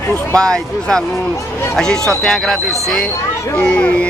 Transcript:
Dos pais, dos alunos, a gente só tem a agradecer e